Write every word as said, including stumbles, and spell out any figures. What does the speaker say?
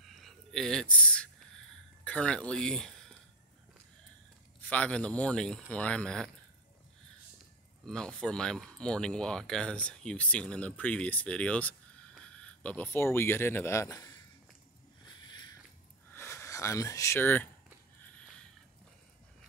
It's currently five in the morning where I'm at. I'm out for my morning walk, as you've seen in the previous videos. But before we get into that, I'm sure